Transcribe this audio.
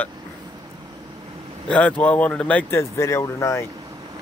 That's why I wanted to make this video tonight.